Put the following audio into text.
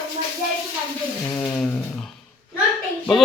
मजा. बघू.